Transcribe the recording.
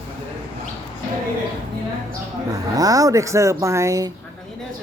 อ้าวเด็กเสิร์ฟใหม่